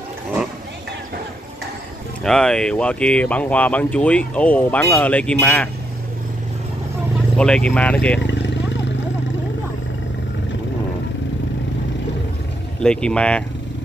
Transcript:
Rồi qua kia bán hoa bán chuối. Ô, bán Lê Kim Ma. Có Lê Kim Ma nữa kìa. Lê Kim Ma.